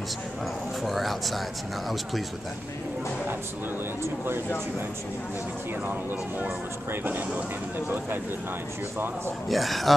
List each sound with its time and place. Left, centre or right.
0.8 s speech: centre
6.9 s speech: right
9.5 s speech: centre